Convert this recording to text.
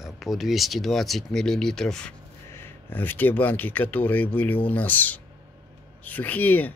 По 220 миллилитров в те банки, которые были у нас сухие.